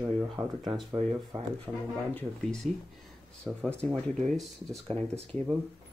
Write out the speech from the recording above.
Show you how to transfer your file from mobile to your PC. So first thing what you do is just connect this cable.